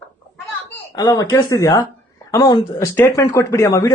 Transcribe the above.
ಅಲ್ಲ ಅಮ್ಮ, ಕೇಳಿಸ್ತಿದ್ಯಾ ಅಮ್ಮ? ಒಂದು ಸ್ಟೇಟ್ಮೆಂಟ್ ಕೊಟ್ಬಿಡಿ ಅಮ್ಮ, ವಿಡಿಯೋ.